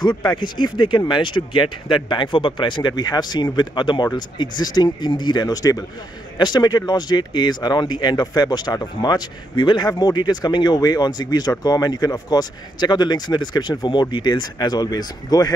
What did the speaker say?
Good package if they can manage to get that bang for buck pricing that we have seen with other models existing in the Renault stable. Estimated launch date is around the end of Feb or start of March. We will have more details coming your way on Zigwees.com, and you can of course check out the links in the description for more details as always. Go ahead.